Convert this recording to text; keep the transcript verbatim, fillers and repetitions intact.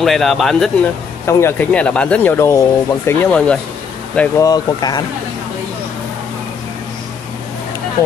Đây là bán rất, trong nhà kính này là bán rất nhiều đồ bằng kính nhé mọi người. Đây có có cá này.